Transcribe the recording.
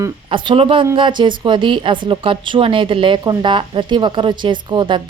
సులభంగా చేసుకోది, అసలు ఖర్చు అనేది లేకుండా ప్రతి ఒక్కరూ చేసుకోదగ్గ.